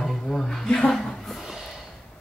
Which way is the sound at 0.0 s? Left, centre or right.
Centre.